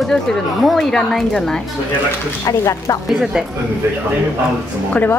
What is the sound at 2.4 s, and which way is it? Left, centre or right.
Speech, left.